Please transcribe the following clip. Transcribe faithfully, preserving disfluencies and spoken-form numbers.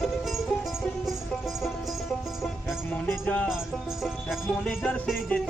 এক মনে যার, এক মনে যার সে যে।